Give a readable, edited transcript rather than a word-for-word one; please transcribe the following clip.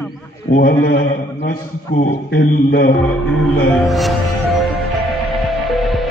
ولا نشكو إلا إليك.